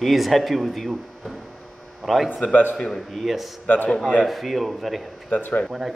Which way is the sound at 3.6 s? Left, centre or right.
Left.